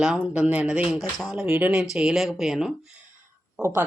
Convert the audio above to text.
ఎలా ఉంటుంది అన్నది ఇంకా చాలా వీడియో నేను చేయలేకపోయాను. ఓ.